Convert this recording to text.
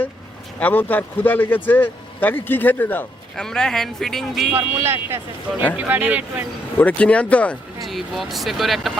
এমন তার ক্ষুধা লেগেছে, তাকে কি খেতে দাও? আমরা হ্যান্ড ফিডিং দিই। ফর্মুলা একটা আছে নিউট্রিবার্ডের। ওটা কিনে আনতে হয়? জি, বক্সে করে একটা।